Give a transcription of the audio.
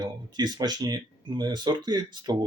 Ті смачні сорти столові.